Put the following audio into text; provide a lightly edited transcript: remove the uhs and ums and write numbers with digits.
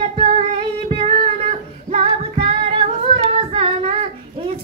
तो है ही बहाना, लाभता रहूं रोजाना। इस।